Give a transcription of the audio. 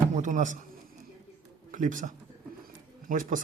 От у нас кліпса. Ось.